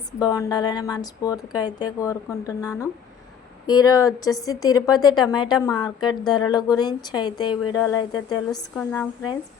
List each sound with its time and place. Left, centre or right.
0.2 s speech: centre
3.7 s speech: centre